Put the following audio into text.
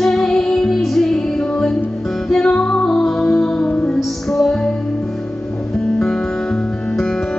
Ain't easy to live an honest life.